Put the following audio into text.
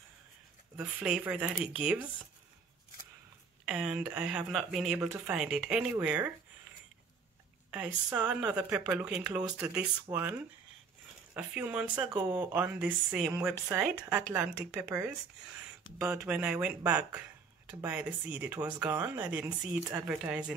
the flavor that it gives, and I have not been able to find it anywhere. I saw another pepper looking close to this one a few months ago on this same website, Atlantic Peppers, but when I went back to buy the seed, it was gone. I didn't see it advertising.